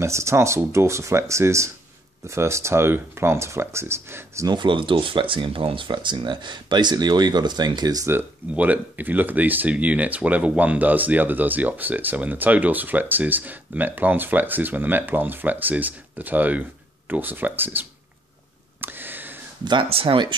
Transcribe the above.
Metatarsal dorsiflexes, the first toe plantarflexes. There's an awful lot of dorsiflexing and plantarflexing there. Basically, all you've got to think is that if you look at these two units, whatever one does, the other does the opposite. So when the toe dorsiflexes, the met plantarflexes. When the met plantarflexes, the toe dorsiflexes. That's how it